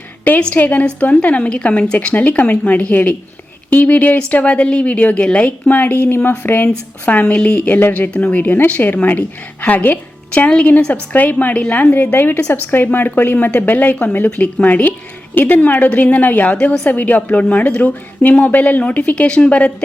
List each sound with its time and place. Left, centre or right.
0.5 s a woman's voice: left
7.0 s a woman's voice: left